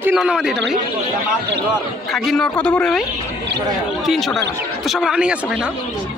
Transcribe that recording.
কি নর না মাদি এটা ভাই? খাকির নর কত পড়বে ভাই? 300 টাকা। তো সব রানিং আছে ভাই না?